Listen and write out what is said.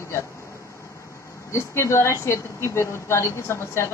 जाती है, जिसके द्वारा क्षेत्र की बेरोजगारी की समस्या का।